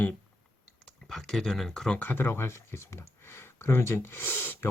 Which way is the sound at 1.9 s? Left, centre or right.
Left.